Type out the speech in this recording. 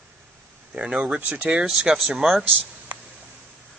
There are no rips or tears, scuffs or marks.